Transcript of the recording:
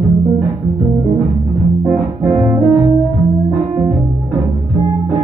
(no speech)